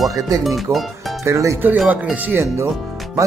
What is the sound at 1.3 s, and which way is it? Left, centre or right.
Speech, right.